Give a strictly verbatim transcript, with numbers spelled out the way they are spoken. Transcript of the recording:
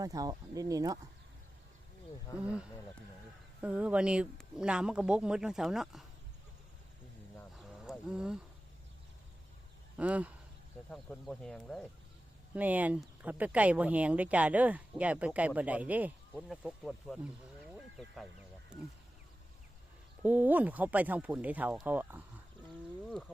เฒ่าเดี๋ยวนี้เนาะ โอ้ยหายากแน่ล่ะพี่น้องเอ้ย เออวันนี้น้ำมันก็บกหมดเนาะเฒ่าเนาะ ที่มีน้ำแห้งไว้ อืมอืม แต่ทั้งเพิ่นบ่แห้งเลย แม่นเขาไปไก่บ่แหงเด้อจ้าเด้อยายไปไก่บ่ได้เด้ ฝนยังตกตวนทวนอยู่โอ้ยไปไกลมาวะ พูนเขาไปทางผุนได้เฒ่าเขาอะ เออเขา